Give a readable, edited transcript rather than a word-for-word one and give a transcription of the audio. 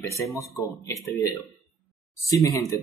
Empecemos con este video. Sí, mi gente,